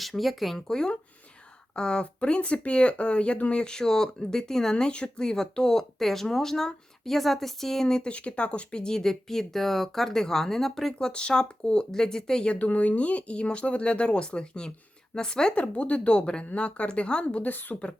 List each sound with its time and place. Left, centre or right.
0.0 s speech: centre
0.7 s speech: centre
8.1 s speech: left; by 10.9 s centre
11.0 s speech: centre
12.5 s speech: left
17.5 s speech: left